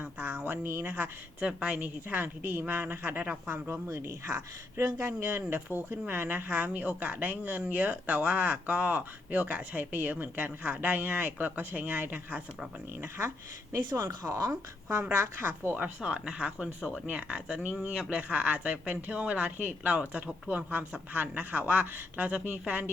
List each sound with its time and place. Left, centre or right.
0.0 s a sound: right
1.6 s speech: right
2.2 s a woman's voice: right
3.4 s speech: right
3.8 s speech: right
4.8 s speech: right
5.2 s a woman's voice: right
13.0 s speech: right
13.7 s speech: right
15.1 s speech: right
15.4 s speech: right
16.0 s speech: centre; by 22.9 s right